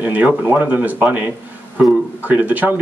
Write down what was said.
In the open. One of them is Bunny, who created the Chumby.